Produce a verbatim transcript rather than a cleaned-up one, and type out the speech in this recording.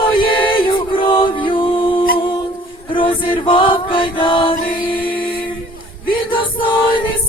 Своєю кров'ю розірвав кайдани, він достойний.